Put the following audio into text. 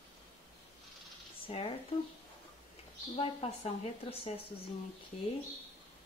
Certo? Vai passar um retrocessozinho aqui.